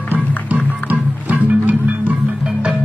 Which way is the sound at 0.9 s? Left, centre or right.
Right.